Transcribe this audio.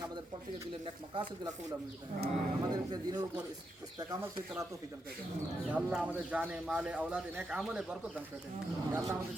আমাদের প্রত্যেকের দিলের নেক মাকাসিদগুলো কবুল মঞ্জুর করেন। আমাদেরকে দিনের উপর ইস্তেকামত সহিত চলার তৌফিক দান করে দেন। আল্লাহ আমাদের জানে মালে আওলাদে নেক আমলে বরকত দান করে দেন। আল্লাহ আমাদের।